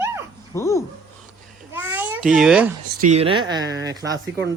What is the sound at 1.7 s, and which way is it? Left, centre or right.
Babbling, centre.